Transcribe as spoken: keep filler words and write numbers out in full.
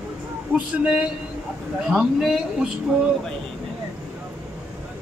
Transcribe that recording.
उसने हमने उसको।